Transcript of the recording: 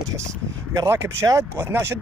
تحس الراكب شاد، وأثناء شد.